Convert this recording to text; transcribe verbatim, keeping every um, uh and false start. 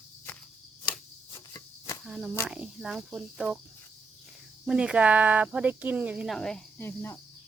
หาหน่อไม้ล้างฝนตก มื้อนี้ก็พอได้กินอยู่พี่น้องเอ้ย นี่พี่น้อง